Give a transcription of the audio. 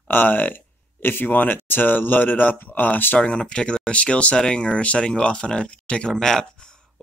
If you want it to load it up starting on a particular skill setting or setting you off on a particular map.